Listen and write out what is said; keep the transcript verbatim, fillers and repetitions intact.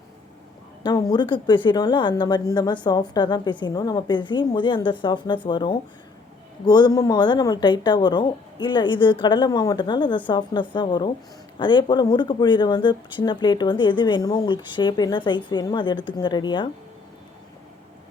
நம்ம முறுக்குக்கு பிசைகிறோம்ல, அந்த மாதிரி இந்த மாதிரி சாஃப்டாக தான் பிசையணும். நம்ம பிசையும் போதே அந்த சாஃப்ட்னஸ் வரும். கோதுமை மாவு தான் நம்மளுக்கு டைட்டாக வரும். இல்லை இது கடலை மாவுன்றதுனால அந்த சாஃப்ட்னஸ் தான் வரும். அதே போல் முறுக்கு புழியிற வந்து சின்ன பிளேட் வந்து எது வேணுமோ உங்களுக்கு ஷேப் என்ன சைஸ் வேணுமோ அதை எடுத்துக்கோங்க ரெடியாக.